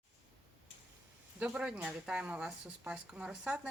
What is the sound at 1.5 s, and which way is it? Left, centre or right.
A woman's voice, centre.